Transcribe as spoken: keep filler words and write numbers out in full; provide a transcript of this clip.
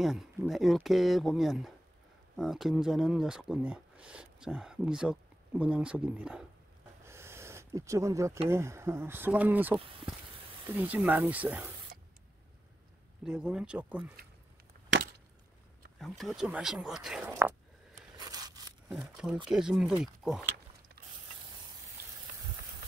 네, 이렇게 보면 어, 괜찮은 녀석군요. 자, 미석 문양석입니다. 이쪽은 이렇게 어, 수암석들이 좀 많이 있어요. 근데 이거는 조금 형태가 좀 아쉬운 것 같아요. 네, 돌 깨짐도 있고.